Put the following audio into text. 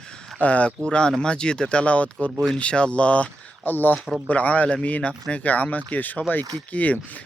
কুরআন মাজিদ তেলাওয়াত করব ইনশাআল্লাহ। আল্লাহ রব্বুল আলামিন আপনাকে, আমাকে, সবাইকে কি